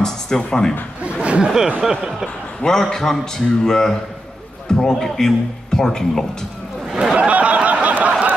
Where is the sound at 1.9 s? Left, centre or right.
Centre.